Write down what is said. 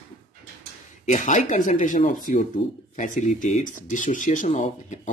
A high concentration of CO2 facilitates dissociation of